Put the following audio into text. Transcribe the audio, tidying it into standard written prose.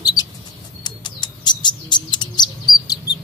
(no speech)